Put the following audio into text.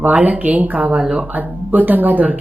వాళ్ళకేం కావాలో అద్భుతంగా దొరికింది.